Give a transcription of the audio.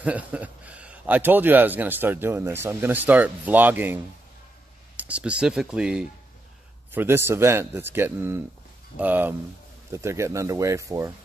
I told you I was going to start doing this. I'm going to start vlogging specifically for this event that's getting that they're getting underway for.